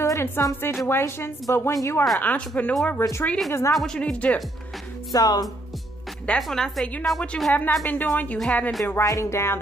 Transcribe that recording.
In some situations, but when you are an entrepreneur, retreating is not what you need to do. So that's when I say, you know what you have not been doing? You haven't been writing down.